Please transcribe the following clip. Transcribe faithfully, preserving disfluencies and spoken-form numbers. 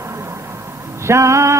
Ciao.